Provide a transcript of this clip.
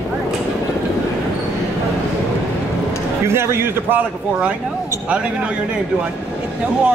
You've never used the product before, right? No. I don't even know your name, do I? Nope. Who are